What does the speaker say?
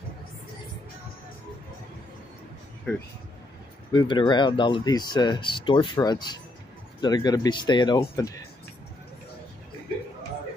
Moving around all of these storefronts that are going to be staying open.